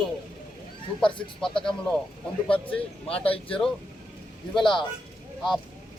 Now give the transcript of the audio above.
Super 6 పథకంలో పొందుపరిచి మాట ఇచ్చారు. ఇవాళ ఆ